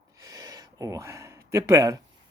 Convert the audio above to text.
О, тепер.